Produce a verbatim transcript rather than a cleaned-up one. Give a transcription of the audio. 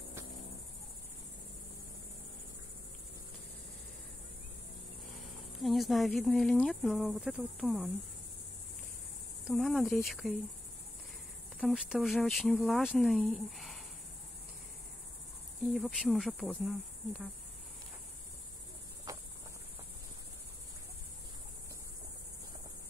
Я не знаю, видно или нет, но вот это вот туман. Туман над речкой. Потому что уже очень влажно и, и в общем, уже поздно, да.